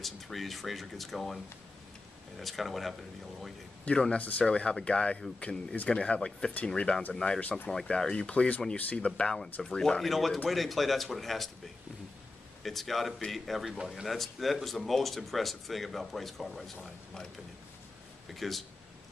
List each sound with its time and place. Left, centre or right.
0.0 s speech: centre
3.9 s speech: left
7.3 s speech: left
7.7 s speech: centre
12.6 s speech: centre
18.3 s speech: centre